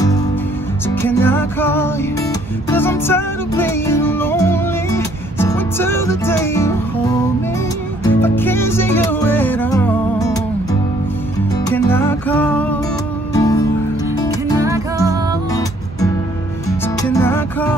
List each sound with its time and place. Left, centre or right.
0.8 s music: centre
8.1 s music: centre
14.6 s music: centre
17.0 s music: centre